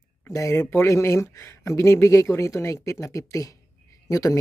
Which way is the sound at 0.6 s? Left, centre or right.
Left.